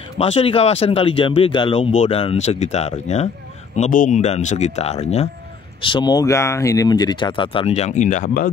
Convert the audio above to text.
Masuk di kawasan Kalijambe, Galombo dan sekitarnya, Ngebung dan sekitarnya. Semoga ini menjadi catatan yang indah.